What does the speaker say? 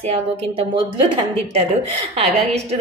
ಆಗೋಕ್ಕಿಂತ ಮೊದಲು ತಂದಿಟ್ಟದು, ಹಾಗಾಗಿ ಇಷ್ಟು.